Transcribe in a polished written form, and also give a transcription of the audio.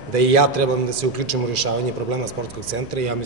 Da i ja trebam da se uključim u rešavanje problema sportskog centra i ja mislim